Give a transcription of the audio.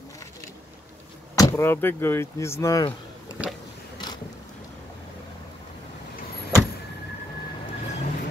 Пробег, говорит, не знаю.